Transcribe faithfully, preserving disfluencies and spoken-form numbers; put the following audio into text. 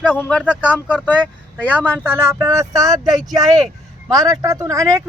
आपल्या होमगार्डचं काम करतोय, तर या माणसाला आपल्याला साथ द्यायची आहे. महाराष्ट्रातून अनेक.